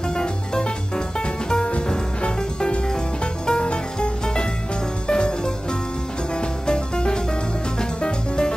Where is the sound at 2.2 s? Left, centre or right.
Left.